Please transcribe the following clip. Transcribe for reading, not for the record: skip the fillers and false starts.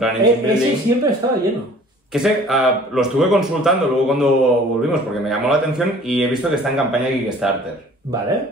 Plan engine building. Ese siempre estaba lleno. Que ese, lo estuve consultando luego cuando volvimos porque me llamó la atención y he visto que está en campaña Kickstarter. Vale.